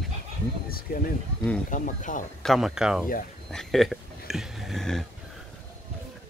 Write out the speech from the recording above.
Unasikia neno? Kama kao. Kama kao. Yeah.